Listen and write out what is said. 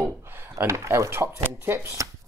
And our top 10 tips.